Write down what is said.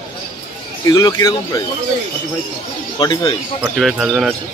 এগুলো কিরকম প্রাইস? 45। 45,000 আছে।